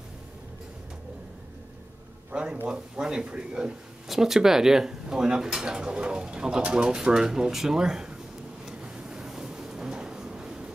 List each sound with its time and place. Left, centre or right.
2.3 s speech: right
8.6 s vehicle: centre